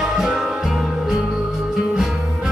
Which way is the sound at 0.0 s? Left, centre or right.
Centre.